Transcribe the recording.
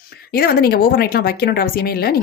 இதை வந்து நீங்கள் ஓவர் நைட்லாம் வைக்கணுன்ற அவசியமே இல்லை.